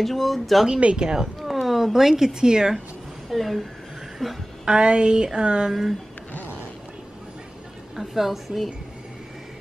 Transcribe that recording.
Scheduled doggy makeout. Oh, blanket's here. Hello. I fell asleep.